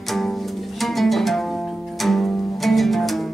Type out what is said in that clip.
Que había sido.